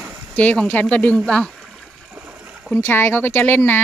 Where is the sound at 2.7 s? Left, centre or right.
Left.